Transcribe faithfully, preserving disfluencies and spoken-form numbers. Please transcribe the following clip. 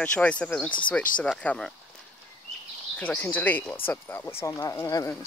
No choice other than to switch to that camera, because I can delete what's up that what's on that at the moment.